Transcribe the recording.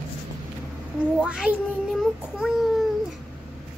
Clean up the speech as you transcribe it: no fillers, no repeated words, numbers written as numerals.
Lightning McQueen.